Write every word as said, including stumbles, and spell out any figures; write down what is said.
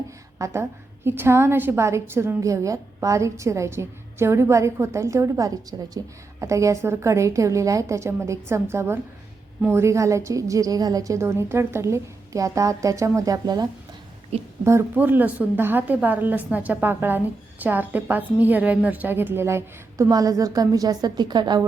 आता ही छान अशी बारीक चिरून घेऊयात. बारीक चिरायची, जेवढी बारीक होता येईल तेवढी बारीक चिरायची. आता गॅसवर कढई ठेवलेली आहे, त्याच्यामध्ये एक चमचाभर मोहरी घालायची, जिरे घालायचे, दोन्ही तडतडले की आता त्याच्यामध्ये आपल्याला भरपूर लसूण, दहा ते बारा लसणाच्या पाकळ्या आणि चार ते पाच मी हिरव्या मिरच्या घेतलेल्या आहे. तुम्हाला जर कमी जास्त तिखट आवड.